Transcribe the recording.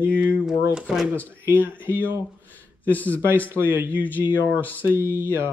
New world famous ant hill. This is basically a UGRC.